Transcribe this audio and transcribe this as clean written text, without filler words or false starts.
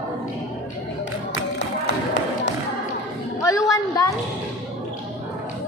All one done?